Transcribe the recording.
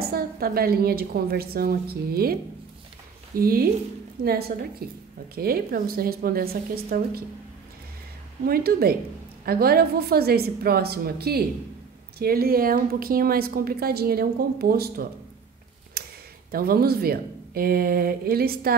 Tabelinha de conversão aqui e nessa daqui, ok? Para você responder essa questão aqui. Muito bem. Agora eu vou fazer esse próximo aqui, que ele é um pouquinho mais complicadinho, ele é um composto, ó. Então, vamos ver. Ele está